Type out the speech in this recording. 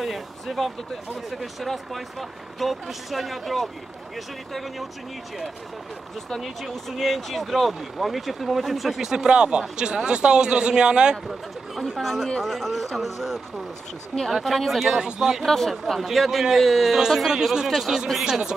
Wzywam wobec tego jeszcze raz Państwa do opuszczenia drogi. Jeżeli tego nie uczynicie, zostaniecie usunięci z drogi. Łamiecie w tym momencie przepisy prawa. Czy zostało zrozumiane? Oni pana nie ściągną. Nie, ale pana nie zepchną. Proszę pana. Bo to, co robiliśmy wcześniej, jest bez sensu.